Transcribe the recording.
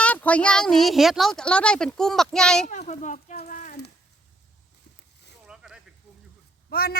ดข่อยย่างหนีเห็ดเราได้เป็นกลุ่มบักใหญ่ ข่อยบอกเจ้าว่า บ่